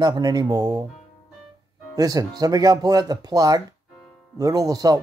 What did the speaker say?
Nothing anymore. Listen, somebody go and pull out the plug. Let all the salt